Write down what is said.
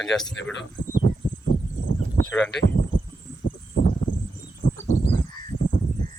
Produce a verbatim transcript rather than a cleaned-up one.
పనిచేస్తుంది ఇప్పుడు చూడండి.